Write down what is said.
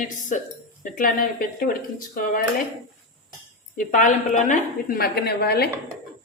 Minutes ఇట్లానే పెట్టి ఉడికించుకోవాలి. ఈ తాలింపులోనే వీటిని మగ్గనివ్వాలి.